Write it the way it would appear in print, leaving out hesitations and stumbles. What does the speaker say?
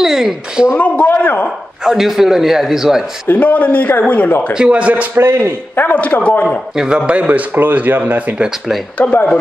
Kun gonyo. How do you feel when you hear these words? Inone ni ka iwinyo loke. He was explaining. En otye ka gonyo. If the Bible is closed, you have nothing to explain. Ka Bible.